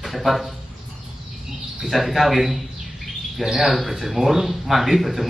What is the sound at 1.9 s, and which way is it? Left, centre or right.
Speech, centre.